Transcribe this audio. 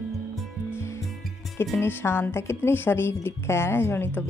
कितनी शांत है, कितनी शरीफ दिखे है ना जोनी तो।